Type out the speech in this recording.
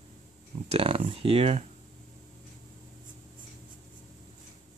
Down here.